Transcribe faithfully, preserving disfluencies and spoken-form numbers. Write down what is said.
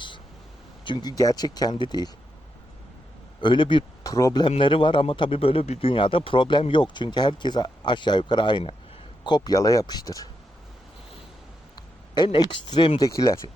Çünkü gerçek kendi değil. Öyle bir problemleri var ama tabii böyle bir dünyada problem yok. Çünkü herkes aşağı yukarı aynı. Kopyala yapıştır. En ekstremdekiler.